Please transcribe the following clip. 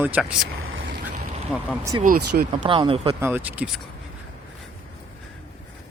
Личаківську. О, там ці вулиці, що йдуть направо, не виходять на Личаківську.